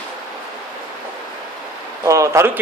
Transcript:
다룰.